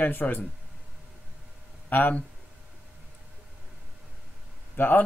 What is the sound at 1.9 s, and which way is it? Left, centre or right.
Speech, left.